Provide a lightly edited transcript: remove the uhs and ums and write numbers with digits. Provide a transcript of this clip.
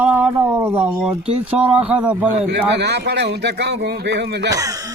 આડા વરો દાવો 300 રાખો તો ભલે. ના પાડે, હું તો કહું કે હું બેહુમાં જાઉં.